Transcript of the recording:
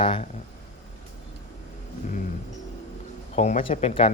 คงไม่ใช่เป็นการ